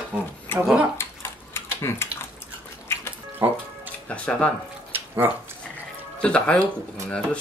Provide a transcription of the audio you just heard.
嗯，好不错。嗯，好，咋下饭呢？啊，这咋还有骨头呢？这。